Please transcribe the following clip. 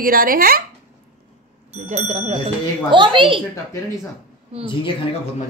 गिरा रहे हैं। एक बात टपके ना निशा, झींगे खाने का बहुत मजा।